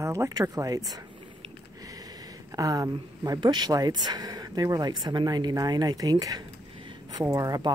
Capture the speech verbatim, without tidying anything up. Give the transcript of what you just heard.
Electric lights. Um, my bush lights, they were like seven ninety-nine, I think, for a box.